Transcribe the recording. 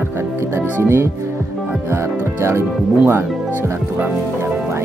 Kita di sini agar terjalin hubungan silaturahmi yang baik.